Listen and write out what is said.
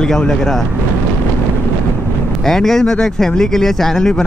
गया लग रहा। एंड गाइस मैं तो एक फैमिली के लिए चैनल भी बना।